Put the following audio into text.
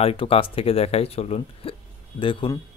আর একটু কাছ থেকে দেখাই, চলুন দেখুন।